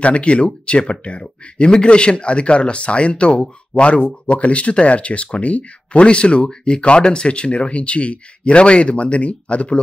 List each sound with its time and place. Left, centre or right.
0.0 s speech: left